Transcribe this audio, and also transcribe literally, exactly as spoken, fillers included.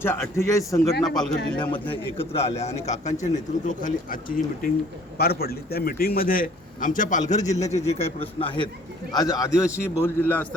अठ्ठेचाळीस संघटना पालघर जिल्ह्यामधल्या एकत्र आल्या आणि काकांच्या नेतृत्वाखाली आजची ही मिटिंग पार पडली. त्या मिटिंगमध्ये आमच्या पालघर जिल्ह्याचे जे काही प्रश्न आहेत, आज आदिवासी बहुल जिल्हा असताना.